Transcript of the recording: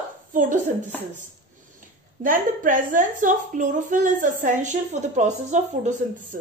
photosynthesis. Then the presence of chlorophyll is essential for the process of photosynthesis.